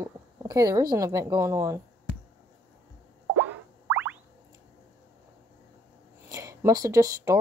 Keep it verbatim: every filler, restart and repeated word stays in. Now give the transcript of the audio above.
Okay, there is an event going on. Must have just started.